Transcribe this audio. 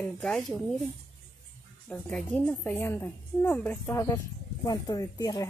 El gallo, miren. Las gallinas ahí andan. No, hombre, esto a ver cuánto de tierra.